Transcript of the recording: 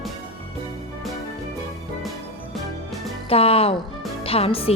9. ฐาน